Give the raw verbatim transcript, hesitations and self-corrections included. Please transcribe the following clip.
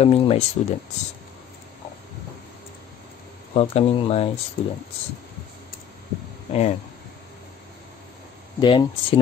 Welcoming my students. Welcoming my students. Ayan. Then,